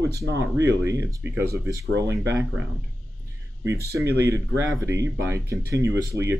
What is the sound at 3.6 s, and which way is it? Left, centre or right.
Speech, right.